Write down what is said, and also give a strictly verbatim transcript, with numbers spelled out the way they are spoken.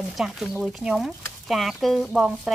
ម្ចាស់ជំនួយខ្ញុំចាគឺបងស្រី។